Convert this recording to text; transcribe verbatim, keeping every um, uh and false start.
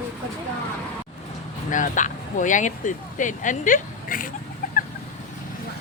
Nah, tak apa yang itu ตื่นเต้น อันเด้.